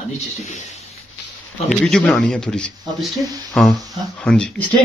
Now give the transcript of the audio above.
नीचे से ये वीडियो बनानी है थोड़ी सी। आप स्टे? हाँ हाँ जी। स्टे।